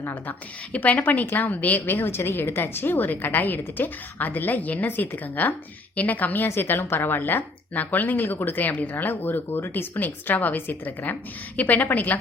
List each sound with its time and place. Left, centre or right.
0.0 s speech: left